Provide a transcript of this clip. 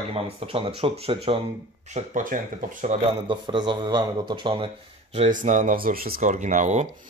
Mamy stoczony przód, przedpocięty, poprzerabiany, dofrezowywany, dotoczony, że jest na wzór wszystko oryginału.